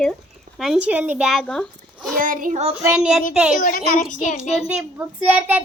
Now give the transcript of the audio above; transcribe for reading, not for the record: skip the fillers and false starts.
మంచిగా ఉంది bag. Open చేస్తే కూడా correct. ఉంది. బుక్స్ పెడితే.